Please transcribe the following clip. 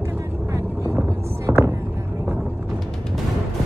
Pakadali pano, konzekera.